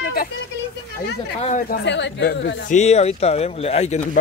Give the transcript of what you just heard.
Ahí se paga, Sí, ahorita démosle. Ay, que